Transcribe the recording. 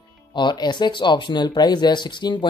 और SX optional price है 16.